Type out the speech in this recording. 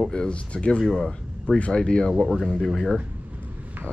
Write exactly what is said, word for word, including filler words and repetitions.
Is to give you a brief idea of what we're gonna do here.